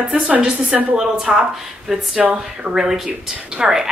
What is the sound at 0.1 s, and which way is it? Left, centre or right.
Speech, right.